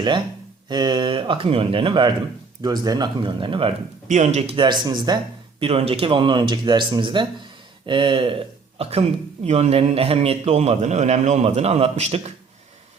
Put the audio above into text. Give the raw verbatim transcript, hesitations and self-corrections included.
Ile e, akım yönlerini verdim. Gözlerin akım yönlerini verdim. Bir önceki dersimizde, bir önceki ve ondan önceki dersimizde e, akım yönlerinin ehemmiyetli olmadığını, önemli olmadığını anlatmıştık.